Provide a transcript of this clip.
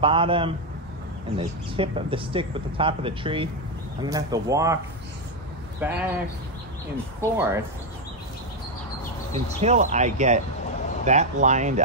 Bottom and the tip of the stick with the top of the tree. I'm gonna have to walk back and forth until I get that lined